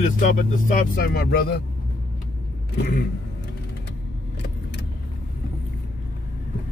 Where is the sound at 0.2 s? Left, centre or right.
Left.